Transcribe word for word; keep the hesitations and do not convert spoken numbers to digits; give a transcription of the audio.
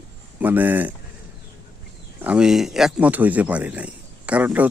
মানে আমি একমত হইতে পারি নাই। কারণটা।